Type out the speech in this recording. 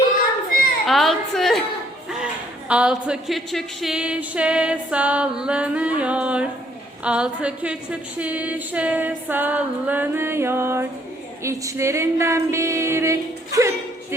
Altı. Altı küçük şişe sallanıyor. Altı küçük şişe sallanıyor. İçlerinden biri küt.